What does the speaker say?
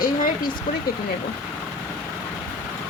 এইভাবে পিস করে কেটে নেব।